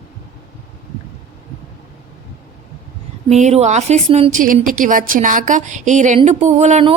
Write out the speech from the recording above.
మీరు ఆఫీస్ నుంచి ఇంటికి వచ్చినాక ఈ రెండు పువ్వులను